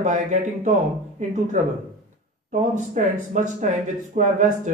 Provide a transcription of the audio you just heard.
Getting Tom into trouble. Tom spends much time with Squire Western.